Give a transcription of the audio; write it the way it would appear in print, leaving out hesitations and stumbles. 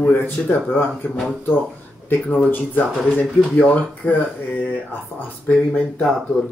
Eccetera, però anche molto tecnologizzato. Ad esempio Bjork ha sperimentato.